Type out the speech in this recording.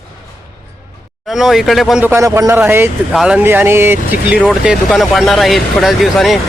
मित्रांनो, इकडे पण दुकानं पडणार आहेत. आळंदी आणि चिखली रोडचे दुकानं पडणार आहेत थोड्याच दिवसांनी.